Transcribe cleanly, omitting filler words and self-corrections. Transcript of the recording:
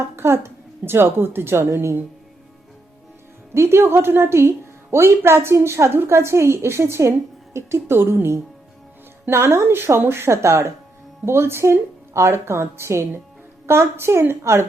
সাক্ষাৎ জগৎ জননী। দ্বিতীয় ঘটনাটি, ওই প্রাচীন সাধুর কাছেই এসেছেন একটি তরুণী। নানান সমস্যা তার, বলছেন আর কাঁদছেন, কাঁদছেন আর।